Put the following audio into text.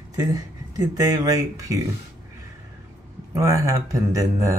Did they rape you? What happened in there?